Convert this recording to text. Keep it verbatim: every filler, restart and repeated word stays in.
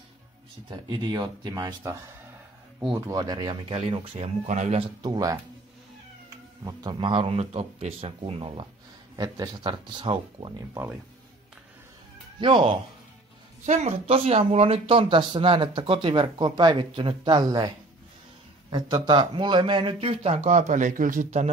Sitä idioottimaista bootloaderia, mikä Linuxien mukana yleensä tulee. Mutta mä haluan nyt oppia sen kunnolla, ettei se tarvitsisi haukkua niin paljon. Joo. Semmoset tosiaan mulla nyt on tässä näin, että kotiverkko on päivittynyt tälleen. Että tota, mulla ei mene nyt yhtään kaapelia kyllä sitten.